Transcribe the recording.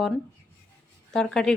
তরকারি।